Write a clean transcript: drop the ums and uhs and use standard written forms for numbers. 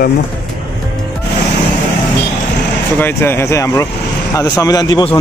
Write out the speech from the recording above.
So guys, यहाँ चाहिँ हाम्रो आज संविधान दिवस।